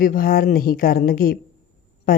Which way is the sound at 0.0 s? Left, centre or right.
Left.